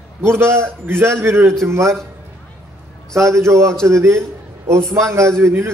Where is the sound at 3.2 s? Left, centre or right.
Right.